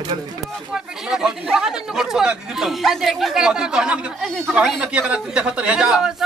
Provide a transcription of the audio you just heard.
गोड़ पकड़ के गिरतौ। कहीं ना कि एकरा देखत रह जा।